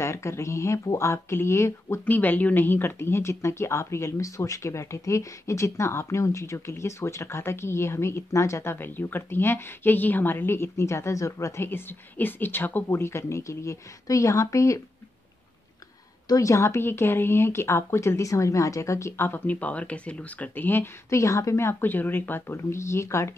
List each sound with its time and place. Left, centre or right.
0.0 s speech: left
2.0 s speech: left
8.7 s speech: left
11.6 s speech: left
13.0 s speech: left
16.3 s speech: left
21.2 s speech: left
21.8 s speech: left
22.5 s speech: left